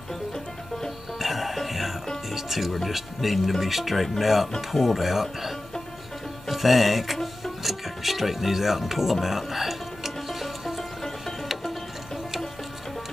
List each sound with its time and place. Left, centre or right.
1.2 s music: centre
2.3 s speech: centre
6.5 s speech: centre
7.6 s music: centre